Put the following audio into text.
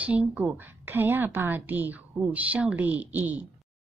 ခြင်းကို ခံရပါသည်ဟု လျှောက်လေ၏။